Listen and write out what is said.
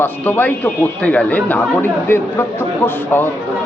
বাস্তবায়িত করতে গেলে নাগরিকদের প্রত্যক্ষ।